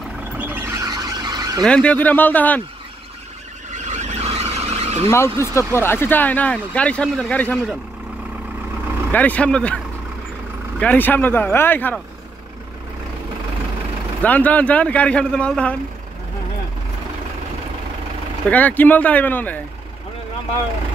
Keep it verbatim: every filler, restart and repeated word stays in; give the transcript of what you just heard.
এখান থেকে দুটা মাল দেখান, মাল স্টপ কর। আচ্ছা যায় না, গাড়ির সামনে যান, গাড়ির সামনে যান, গাড়ির সামনে যান, গাড়ির সামনে যান। এই খারাপ, যান যান যান, গাড়ির সামনে তো মাল দেখান। তো কাকা কি মাল দেখাইবেন? অনেক।